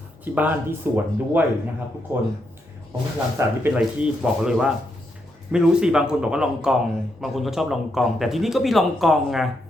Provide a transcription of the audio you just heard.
ที่บ้านที่สวนด้วยนะครับ ทุกคน โอ้ยลางสาดนี่เป็นอะไรที่บอกเลยว่า ไม่รู้สิบางคนบอกว่าลองกอง บางคนก็ชอบลองกอง แต่ที่นี่ก็มีลองกองไง